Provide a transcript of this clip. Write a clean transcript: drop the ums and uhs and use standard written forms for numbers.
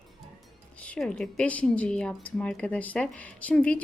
Şöyle beşinciyi yaptım arkadaşlar. Şimdi